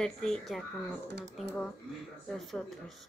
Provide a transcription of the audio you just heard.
Verde, ya como no tengo los otros.